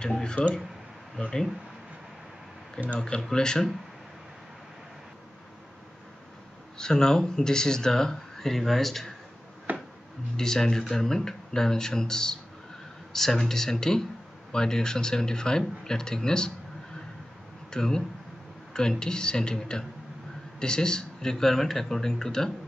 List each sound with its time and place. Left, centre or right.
0.0 s speech: centre
3.0 s speech: centre
6.8 s speech: centre
9.7 s a sound: right
10.3 s speech: centre
17.6 s speech: centre